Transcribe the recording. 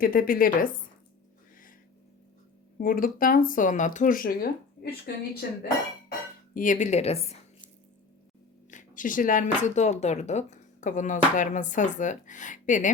Tüketebiliriz. Vurduktan sonra turşuyu 3 gün içinde yiyebiliriz. Şişelerimizi doldurduk. Kavanozlarımız hazır. Benim.